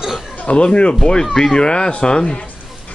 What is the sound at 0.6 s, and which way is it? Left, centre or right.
Speech, left.